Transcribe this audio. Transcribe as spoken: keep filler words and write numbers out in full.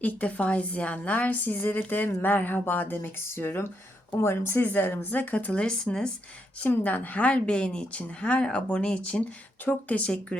İlk defa izleyenler, sizlere de merhaba demek istiyorum. Umarım siz de aramıza katılırsınız. Şimdiden her beğeni için, her abone için çok teşekkür